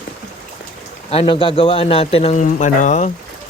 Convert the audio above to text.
Ano gagawaan natin ng ano?